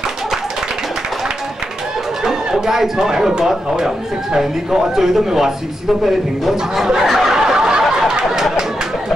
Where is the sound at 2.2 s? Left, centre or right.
Centre.